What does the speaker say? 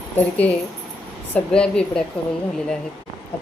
तरी ते सगळ्या बिबड्या करून झालेल्या आहेत.